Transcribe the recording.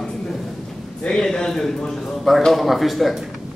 Δεν γίνεται ένας διορισμός εδώ. Παρακαλώ, θα με αφήσετε.